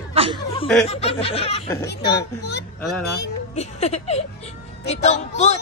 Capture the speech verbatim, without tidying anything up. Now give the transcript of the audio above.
Pitong put. Ano na? Pitong put.